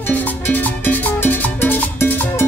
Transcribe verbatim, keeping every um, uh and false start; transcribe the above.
(no speech)